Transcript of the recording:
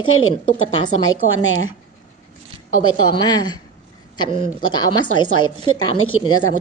เคยเล่นตุ๊กตาสมัยก่อนแหน่ เอาใบตองมา คัน แล้วก็เอามาสอยๆ คือตามในคลิปนี่เด้อจ้า